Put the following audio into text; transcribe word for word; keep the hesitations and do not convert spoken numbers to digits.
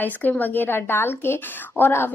Ice cream वगैरह डाल के। और अब।